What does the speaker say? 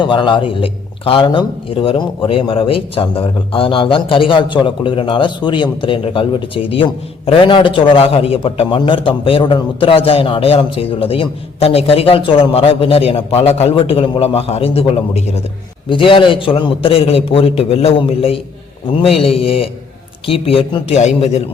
வரலாறு இல்லை. காரணம், இருவரும் ஒரே மரபை சார்ந்தவர்கள். அதனால்தான் கரிகால் சோழ குழுவினரான சூரிய முத்திரை என்ற கல்வெட்டு செய்தியும் ரேநாடு சோழராக அறியப்பட்ட மன்னர் தம் பெயருடன் முத்துராஜா என அடையாளம் செய்துள்ளதையும் தன்னை கரிகால் சோழர் மரபினர் என பல கல்வெட்டுகள் மூலமாக அறிந்து கொள்ள முடிகிறது. விஜயாலய சோழன் முத்தரையர்களை போரிட்டு வெல்லவும் இல்லை. உண்மையிலேயே கிபி 850இல்.